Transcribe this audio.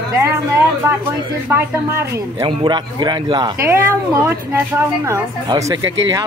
Zé Américo, conhecido Baita Marina. É um buraco grande lá. Tem um monte, não é só um não. Aí você quer que ele já